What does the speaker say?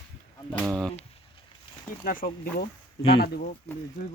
কীটনাশক দিব, দানা দিব, জৈব।